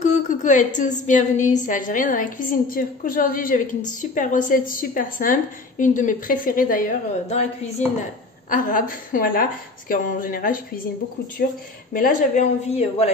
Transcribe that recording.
Coucou, coucou à tous, bienvenue, c'est Algérien dans la cuisine turque. Aujourd'hui, j'ai avec une super recette super simple, une de mes préférées d'ailleurs dans la cuisine arabe, voilà, parce qu'en général je cuisine beaucoup turc, mais là j'avais envie, voilà,